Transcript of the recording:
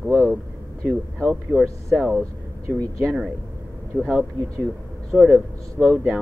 Globe to help your cells to regenerate, to help you to sort of slow down.